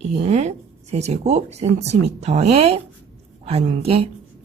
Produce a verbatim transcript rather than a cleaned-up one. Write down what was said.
일 세제곱 센티미터의 관계.